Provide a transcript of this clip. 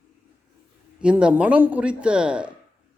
இந்த மனம் குறித்த